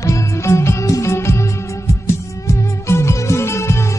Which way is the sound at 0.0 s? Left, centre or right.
Left.